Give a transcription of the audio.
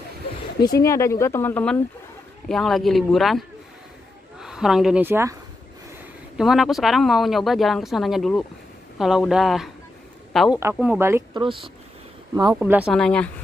Di sini ada juga teman-teman yang lagi liburan, orang Indonesia. Cuman aku sekarang mau nyoba jalan ke sananya dulu. Kalau udah tahu aku mau balik terus mau ke belah sananya.